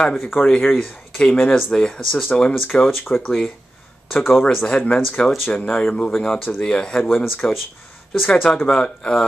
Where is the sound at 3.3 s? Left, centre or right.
Centre.